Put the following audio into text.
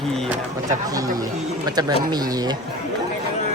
มันจะพี มันจะเหมือนหมี